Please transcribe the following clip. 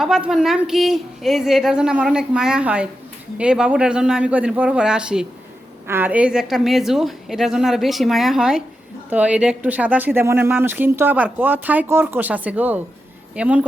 বাবা তোমার নাম কি? এই যে এটার জন্য আমার অনেক মায়া হয়, এই বাবুটার জন্য আমি কদিন পর পরে আসি। আর এই যে একটা মেজু, এটার জন্য আরো বেশি মায়া হয়। তো এটা একটু সাদা সিধা মনের মানুষ, কিন্তু আবার কথায় কর্কশ আছে গো, এমন।